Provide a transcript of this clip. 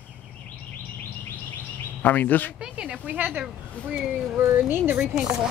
I mean, this. We were thinking if we had to, we were needing to repaint the whole